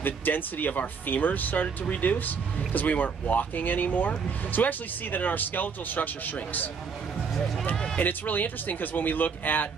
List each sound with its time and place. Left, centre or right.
0.0 s speech: left
7.7 s speech: centre
8.0 s speech: left